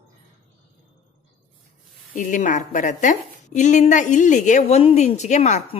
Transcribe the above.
ಇಲ್ಲಿ ಮಾರ್ಕ್ ಬರುತ್ತೆ. ಇಲ್ಲಿಂದ ಇಲ್ಲಿಗೆ 1 ಇಂಚಿಗೆ ಮಾರ್ಕ್.